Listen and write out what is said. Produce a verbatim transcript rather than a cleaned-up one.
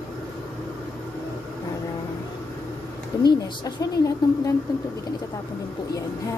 Para luminis. Actually, lahat ng, lahat ng tubig yan, itatapon din po yan, ha?